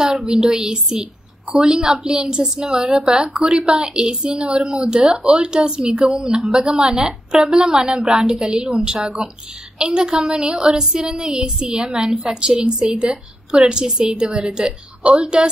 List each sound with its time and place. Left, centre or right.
0.0 s a woman's voice: centre